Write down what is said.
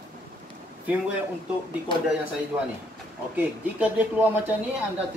Firmware untuk decoder yang saya jual ni. Okey, jika dia keluar macam ni, anda